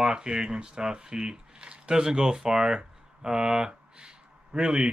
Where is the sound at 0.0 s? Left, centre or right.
Centre.